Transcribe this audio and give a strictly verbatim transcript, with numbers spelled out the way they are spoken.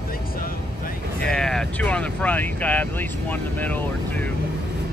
I think so. Yeah, two on the front. He's got to have at least one in the middle or two.